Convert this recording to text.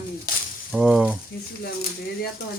ও। চুলার মধ্যে। এই যে এত।